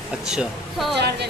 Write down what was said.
अच्छा। हाँ।